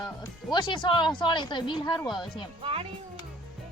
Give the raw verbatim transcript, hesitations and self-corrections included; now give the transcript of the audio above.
ઓછી સો- સોળે તો બિલ સારું આવે છે એમ.